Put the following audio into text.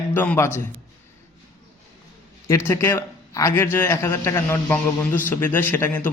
একদম বাজে। এর থেকে আগের যে 1000 টাকার নোট বঙ্গবন্ধুর ছবি দেয় সেটা কিন্তু।